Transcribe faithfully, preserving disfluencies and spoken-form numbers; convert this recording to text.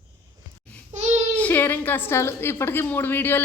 Sharing కష్టాలు. ఇప్పటికీ మూడు వీడియోలు.